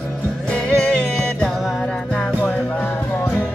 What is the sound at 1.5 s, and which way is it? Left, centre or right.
Music, centre.